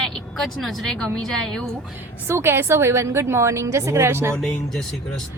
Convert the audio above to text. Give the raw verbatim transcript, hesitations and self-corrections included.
એક જ નજરે ગમી જાય એવું. શું કહેશો ભાઈબંધ? ગુડ મોર્નિંગ, જય શ્રી કૃષ્ણ. મોર્નિંગ, જય શ્રી કૃષ્ણ.